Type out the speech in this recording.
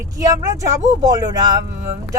কি আমরা যাব বলো না?